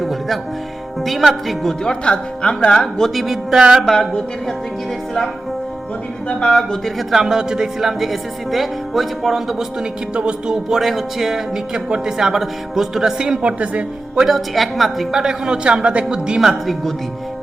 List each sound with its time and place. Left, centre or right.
0.0 s music: centre
1.0 s a woman's voice: centre
1.8 s speech: centre
3.2 s speech: centre
3.8 s a woman's voice: centre
6.2 s speech: centre
7.1 s a woman's voice: centre
10.2 s speech: centre
14.2 s a woman's voice: centre
15.2 s a man's voice: centre
16.4 s a woman's voice: centre